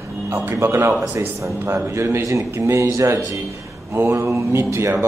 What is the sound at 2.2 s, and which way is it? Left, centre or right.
A man's voice, right.